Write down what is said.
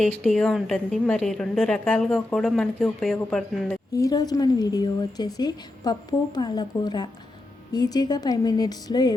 టేస్టీగా ఉంటుంది. మరి రెండు రకాలుగా కూడా మనకి ఉపయోగపడుతుంది. ఈరోజు మన వీడియో వచ్చేసి పప్పు పాలకూర ఈజీగా 5 మినిట్స్లో ఏ